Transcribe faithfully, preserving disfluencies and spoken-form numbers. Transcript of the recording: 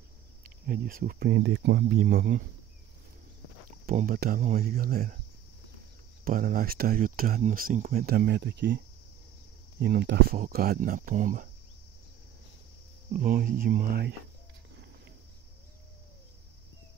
É de surpreender com a bima, viu? Pomba tá longe, galera. Para lá está ajustado nos cinquenta metros aqui. E não tá focado na pomba. Longe demais.